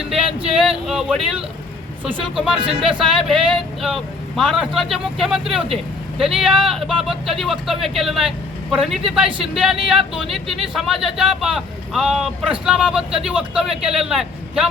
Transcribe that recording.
शिंदे यांचे वडील सुशीलकुमार शिंदे साहेब हे महाराष्ट्राचे मुख्यमंत्री होते. त्यांनी याबाबत कधी वक्तव्य केलं नाही. प्रणितीताई शिंदे यांनी या दोन्ही तिन्ही समाजाच्या प्रश्नाबाबत कधी वक्तव्य केलेलं नाही. त्या.